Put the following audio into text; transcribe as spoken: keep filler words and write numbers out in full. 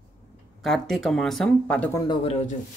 కార్తీక మాసం పదకొండవ రోజు.